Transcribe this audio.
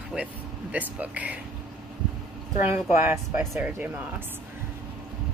With this book, Throne of Glass by Sarah J. Maas.